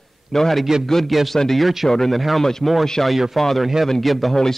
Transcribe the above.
know how to give good gifts unto your children, then how much more shall your Father in heaven give the Holy